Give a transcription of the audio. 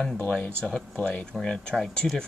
Blade. It's a hook blade. We're going to try two different